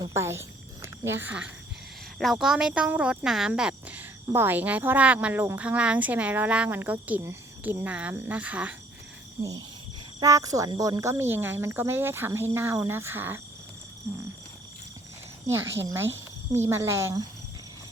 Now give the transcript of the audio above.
ไป เนี่ยค่ะ เราก็ไม่ต้องรดน้ำแบบบ่อยไงเพราะรากมันลงข้างล่างใช่ไหมแล้วรากมันก็กินน้ำนะคะ นี่ รากส่วนบนก็มีไง มันก็ไม่ได้ทำให้เน่านะคะ เนี่ยเห็นไหมมีแมลง